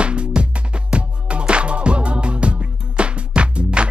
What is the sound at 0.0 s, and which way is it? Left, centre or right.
Music, right.